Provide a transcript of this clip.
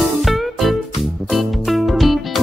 (no speech)